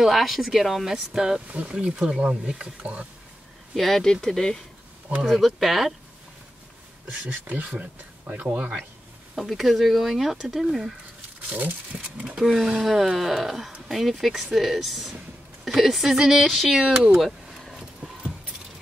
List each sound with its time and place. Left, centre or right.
0.0 s speech: centre
1.5 s speech: right
3.7 s speech: centre
7.2 s speech: right
9.4 s speech: centre
11.9 s speech: right
12.4 s speech: centre
16.8 s speech: centre
17.2 s keys jangling: centre